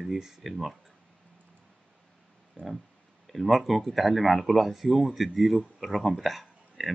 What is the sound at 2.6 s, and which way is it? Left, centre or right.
Speech, left.